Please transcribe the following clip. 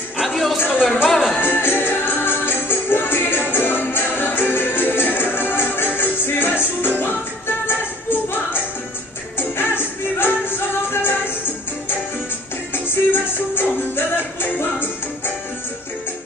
Adiós, Tolervada. Si ves un monte de espuma, es mi verso lo que ves. Si ves un monte de espuma.